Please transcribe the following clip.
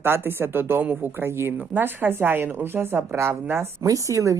Вертатися додому в Україну. Наш хазяїн уже забрав нас. Ми сіли в